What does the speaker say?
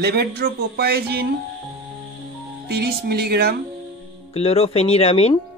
লেভোড্রোপোপাইজিন 30 milligram, ক্লোরোফেনিরামিন।